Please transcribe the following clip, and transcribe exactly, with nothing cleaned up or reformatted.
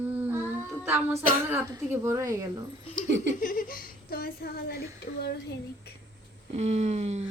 তো তো আমার সাওয়ালের হাতের থেকে বড় হয়ে গেল। তোমার সাওয়াল আর একটু বড় হয়ে নিক। হুম।